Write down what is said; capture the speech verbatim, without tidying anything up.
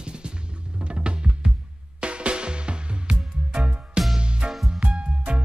(no speech)